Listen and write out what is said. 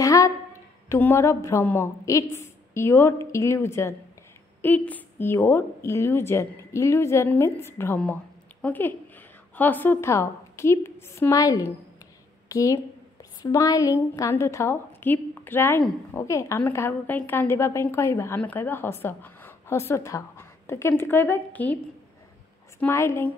ଏହା ତୁମର ଭ୍ରମ। It's your illusion. It's your illusion. Illusion means ଭ୍ରମ। Okay. ହସୁଥାଅ। Keep smiling. Keep smiling. କାନ୍ଦୁଥାଅ। Keep crying. Okay. ଆମେ କାହାକୁ କାହିଁ କାନ୍ଦିବା ପାଇଁ କହିବା? ଆମେ କହିବା ହସ, ହସୁଥାଅ। ତ କେମିତି କହିବା? Keep smiling.